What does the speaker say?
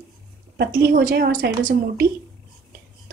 पतली हो जाए और साइडों से मोटी।